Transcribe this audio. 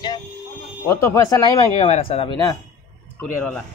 वो तो पैसा नहीं मांगेगा मेरा साथ अभी ना, कुरियर वाला।